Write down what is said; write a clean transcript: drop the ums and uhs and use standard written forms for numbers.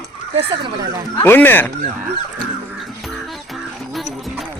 ஒண்ணு.